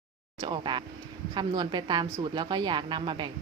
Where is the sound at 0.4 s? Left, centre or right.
Centre.